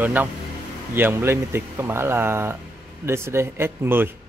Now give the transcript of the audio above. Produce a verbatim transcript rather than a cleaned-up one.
Nông dòng Limited có mã là đê xê đê ét mười.